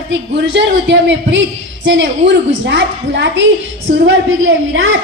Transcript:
ગુર્જર ઉદ્યમે પ્રીત, જેને ઉર ગુજરાત ભૂલાતી, સુરવર પીગલે મિરાત.